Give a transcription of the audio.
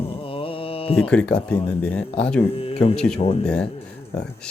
베이커리 카페 있는데 아주 경치 좋은데.